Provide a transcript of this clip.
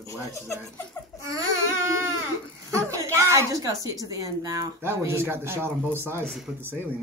The wax is at. Oh my God. I just got to see it to the end now. That one just got the shot on both sides to put the saline.